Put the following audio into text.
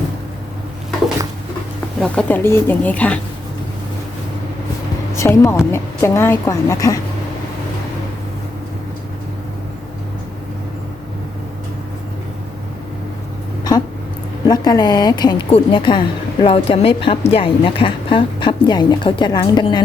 เราก็จะรีดอย่างนี้ค่ะ ใช้หมอนเนี่ยจะง่ายกว่านะคะ พับ รักแร้แขนกุดเนี่ยค่ะ เราจะไม่พับใหญ่นะคะพับใหญ่เนี่ยเขาจะล้างดังนั้น